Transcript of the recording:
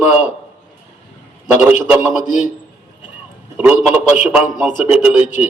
नगराक्षी दालनामध्ये रोज मला 500 माणसं भेटायला यायची.